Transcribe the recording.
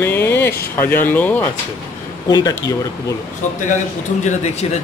সাজানো আছে, কোনটা কি আবার একটু বলো। সব থেকে আগে প্রথম যেটা দেখছি এটা।